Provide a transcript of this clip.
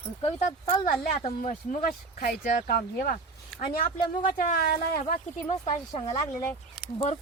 कविता चालू झाले आता मुगा खायचं काम हे बा. आणि आपल्या मुगाच्या ह्या बा किती मस्त अशा शेंगा लागलेल्या आहे. भरपूर.